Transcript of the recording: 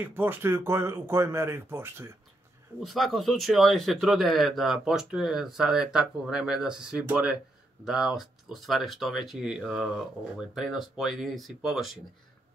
Ih poštuju, u kojoj meri ih poštuju? U svakom slučaju oni se trude da poštuje, sada je takvo vreme da se svi bore da ostvare što veći prinos po jedinici površine.